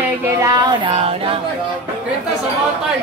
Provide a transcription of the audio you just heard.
Take it down, down, down. Kita sa matay.